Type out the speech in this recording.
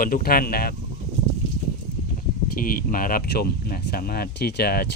ทุกท่านนะครับ ที่มารับชมนะสามารถที่จะ